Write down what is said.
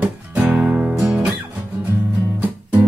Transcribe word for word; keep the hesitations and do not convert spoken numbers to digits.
(no speech)